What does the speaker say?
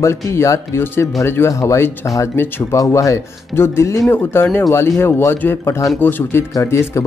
बल्कि यात्रियों से भरे जो है हवाई जहाज में छुपा हुआ है। जो दिल्ली में उतरने वाली है वह जो है पठान को सूचित करती है। इसके।